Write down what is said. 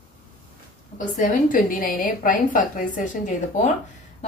അപ്പോൾ 729 prime factorisation ചെയ്തപ്പോൾ.